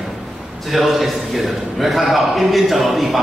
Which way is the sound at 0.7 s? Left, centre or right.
Centre.